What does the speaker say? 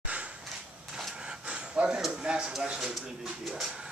500 with Max is actually a pretty big deal.